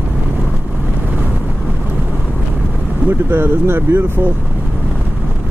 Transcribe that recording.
Look at that, isn't that beautiful?